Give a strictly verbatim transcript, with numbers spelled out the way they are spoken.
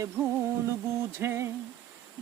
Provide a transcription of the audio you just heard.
ভুল বুঝে।